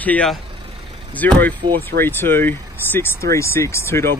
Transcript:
Here, 0432 636 222.